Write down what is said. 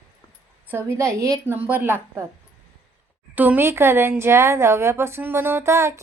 चवीला एक नंबर लागतात. तुम्ही करंज्या रव्यापासून बनवता?